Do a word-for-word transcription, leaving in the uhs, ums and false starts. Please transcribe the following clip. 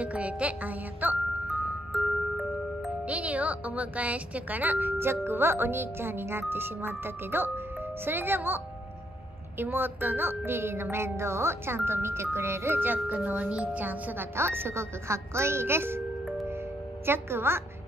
くれてありがとう。リリをお迎えしてからジャックはお兄ちゃんになってしまったけど、それでも妹のリリの面倒をちゃんと見てくれるジャックのお兄ちゃん姿はすごくかっこいいです。ジャックは。